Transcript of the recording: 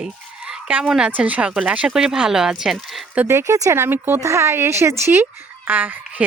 কেমন আছেন সকলে? আশা করি ভালো আছেন। তো দেখেছেন আমি কোথায় এসেছি? আখ।